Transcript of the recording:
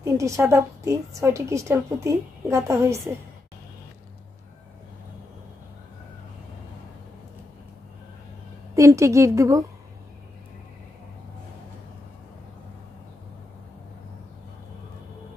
3টি সাদা পুঁতি, 6টি ক্রিস্টাল পুঁতি গাঁথা হয়েছে। 3টি গিট দিব।